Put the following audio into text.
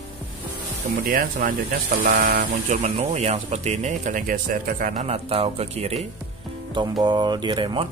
Kemudian selanjutnya setelah muncul menu yang seperti ini, kalian geser ke kanan atau ke kiri tombol di remote.